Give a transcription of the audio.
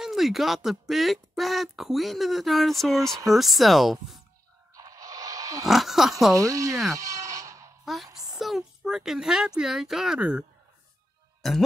Finally got the big bad queen of the dinosaurs herself. Oh yeah. I'm so freaking happy I got her. And